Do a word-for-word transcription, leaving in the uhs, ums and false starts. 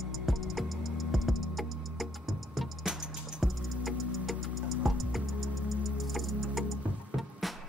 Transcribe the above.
(no speech)